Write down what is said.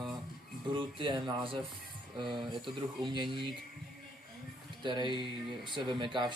Brut je název, je to druh umění, který se vymyká.